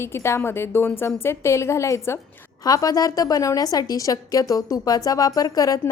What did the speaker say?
की त्यामध्ये 2 चमचे तेल घालायचं. हा पदार्थ बनवण्यासाठी शक्यतो तुपाचा वापर करत नाही.